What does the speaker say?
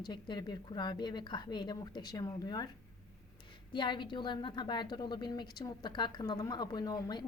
Bir kurabiye ve kahve ile muhteşem oluyor. Diğer videolarımdan haberdar olabilmek için mutlaka kanalıma abone olmayı